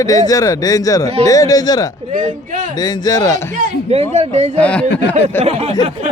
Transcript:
Danger, danger, danger, danger. Danger, danger.